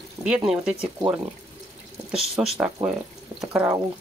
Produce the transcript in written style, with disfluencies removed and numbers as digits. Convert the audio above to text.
Бедные вот эти корни. Это что ж такое? Это караул.